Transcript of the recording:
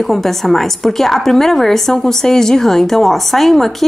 compensa mais, porque a primeira versão com 6 de RAM. Então, ó, saímos aqui.